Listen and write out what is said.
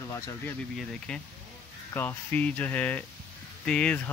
हवा चल रही है अभी भी, ये देखें काफ़ी जो है तेज़।